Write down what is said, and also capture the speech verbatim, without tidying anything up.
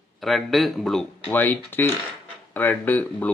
Red blue, white red blue.